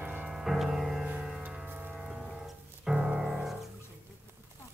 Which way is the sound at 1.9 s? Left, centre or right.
Centre.